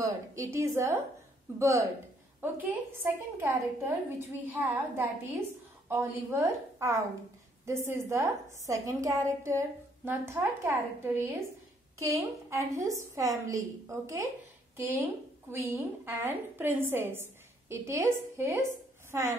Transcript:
Bird. It is a bird. Okay, second character which we have, that is Oliver Owl. This is the second character. Now third character is king and his family. Okay, king, queen and princess. It is his family.